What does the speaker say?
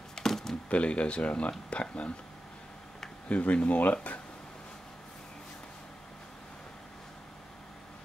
And Billy goes around like Pac-Man, hoovering them all up.